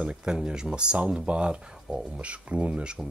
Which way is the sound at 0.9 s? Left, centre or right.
Right.